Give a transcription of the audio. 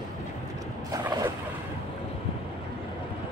(no speech)